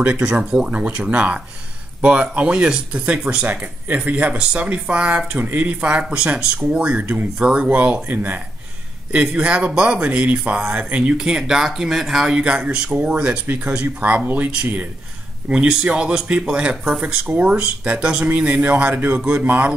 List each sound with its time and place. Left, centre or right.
0.0 s a man's voice: centre
9.1 s a man's voice: centre